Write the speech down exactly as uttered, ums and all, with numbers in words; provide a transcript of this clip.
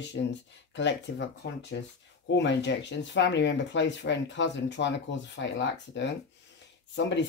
Collective unconscious, hormone injections, family member, close friend, cousin trying to cause a fatal accident. Somebody's